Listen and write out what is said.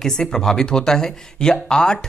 से प्रभावित होता है। यह 8